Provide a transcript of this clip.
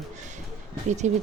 পৃথিবীতে।